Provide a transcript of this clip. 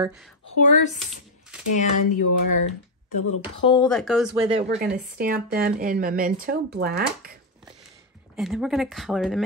Horse and the little pole that goes with it. We're gonna stamp them in Memento Black, and then we're gonna color them.